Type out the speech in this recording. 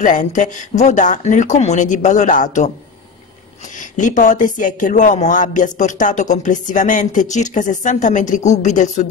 Torrente Vodà nel comune di Badolato. L'ipotesi è che l'uomo abbia asportato complessivamente circa 60 metri cubi del